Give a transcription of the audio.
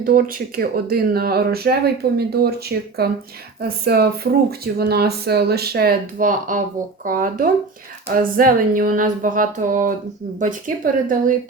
Помідорчики, один рожевий помідорчик. З фруктів у нас лише два авокадо. Зелені у нас багато батьки передали.